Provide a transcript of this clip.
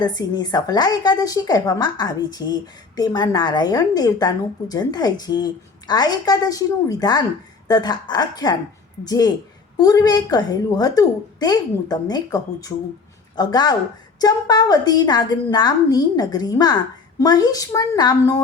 એકાદશીને સફલા એકાદશી કહેવામાં આવે છે. તેમાં નારાયણ દેવતાનું પૂજન થાય છે. આ એકાદશીનું વિધાન તથા આખ્યાન જે પૂર્વે કહેલું હતું તે હું તમને કહું છું. અગાઉ ચંપાવતી નામની નગરીમાં મહિષ્મન નામનો